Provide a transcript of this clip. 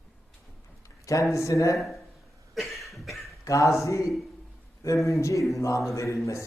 Kendisine Gazi ve Münci ünvanı verilmesi.